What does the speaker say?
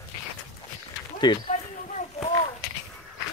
Dude.